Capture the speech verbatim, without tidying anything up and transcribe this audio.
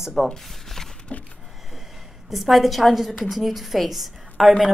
Despite the challenges we continue to face, I remain.